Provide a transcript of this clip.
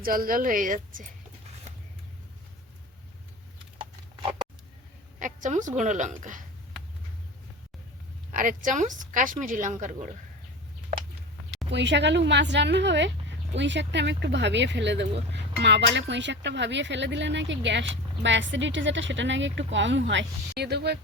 জল জল হয়ে যাচ্ছে। এক চামচ গুঁড়ো লঙ্কা আর এক চামচ কাশ্মীরি লঙ্কার গুঁড়ো। পুঁইশাক আলু মাছ রান্না হবে। পুঁই শাকটা আমি একটু ভাবিয়ে ফেলে দেবো। মা বলে পুঁই শাকটা ভাবিয়ে ফেলে দিলে নাকি গ্যাস বা অ্যাসিডিটি যেটা সেটা নাকি একটু কম হয়। দিয়ে দেবো।